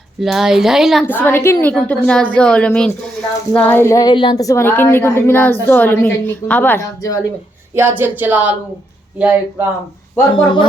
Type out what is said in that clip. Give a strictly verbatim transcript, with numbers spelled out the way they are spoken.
লা ইলাহা ইল্লা আনতা সুবহানাকা ইন্নী কুনতু মিনাজ জালিমিন। লা ইলাহা ইল্লা আনতা সুবহানাকা ইন্নী কুনতু মিনাজ জালিমিন। আবার। ইয়া জাল জালালু ইয়া ইকরাম। পর পর পর।